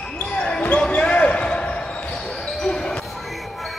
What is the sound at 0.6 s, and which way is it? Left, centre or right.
Basketball bounce, left.